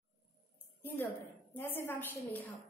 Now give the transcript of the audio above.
Dzień dobry, nazywam się Michał.